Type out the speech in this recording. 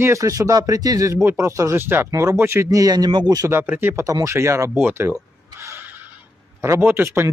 Если сюда прийти, здесь будет просто жестяк. Но в рабочие дни я не могу сюда прийти, потому что я работаю. Работаю с понедельника.